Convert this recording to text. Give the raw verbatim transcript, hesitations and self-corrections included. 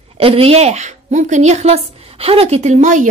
الرياح ممكن يخلص، حركة المية.